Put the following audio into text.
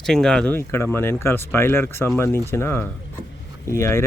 కాదు, ఇక్కడ మన వెనకాల స్పైలర్కి సంబంధించిన ఈ ఐరన్.